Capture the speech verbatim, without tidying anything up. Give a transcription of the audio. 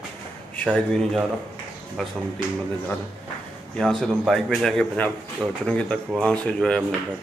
शाहिद भी नहीं जा रहा, बस हम तीन बंदे जा रहे हैं। यहाँ से तुम बाइक पे जाएंगे पंजाब चौरंगी तक, वहाँ से जो है हमने।